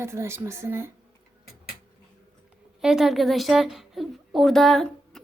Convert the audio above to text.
Katılaşmasını. Evet arkadaşlar, orada.